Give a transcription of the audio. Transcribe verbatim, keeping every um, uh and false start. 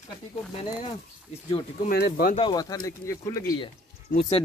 कट्टी को मैंने ना, इस झोटी को मैंने बांधा हुआ था, लेकिन ये खुल गई है मुझसे।